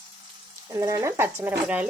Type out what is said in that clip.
అందులోనే పచ్చిమిరపకాయలు.